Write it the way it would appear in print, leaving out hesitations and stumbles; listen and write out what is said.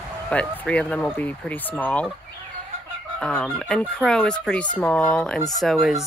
But 3 of them will be pretty small. And Crow is pretty small, and so is